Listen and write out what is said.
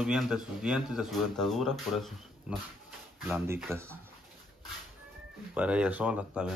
Bien de sus dientes, de su dentadura, por eso no, blanditas. Para ella sola está bien.